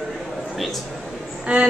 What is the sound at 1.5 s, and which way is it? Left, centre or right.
Music, right.